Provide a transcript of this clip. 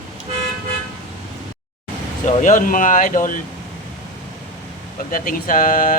So, yon mga idol. Pagdating sa